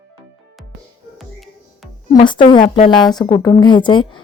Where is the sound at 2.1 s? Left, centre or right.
Left.